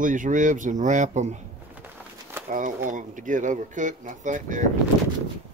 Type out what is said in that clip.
These ribs and wrap them. I don't want them to get overcooked, and I think they're